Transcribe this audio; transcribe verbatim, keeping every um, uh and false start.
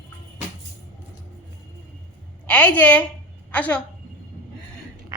এই যে আসো।